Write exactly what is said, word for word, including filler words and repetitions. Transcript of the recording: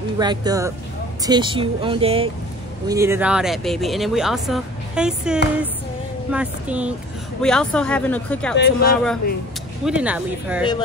We racked up tissue on deck. We needed all that, baby. And then we also, hey sis, my stink. We also having a cookout They tomorrow. We did not leave her.